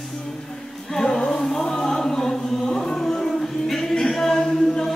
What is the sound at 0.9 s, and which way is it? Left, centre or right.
Chant, centre.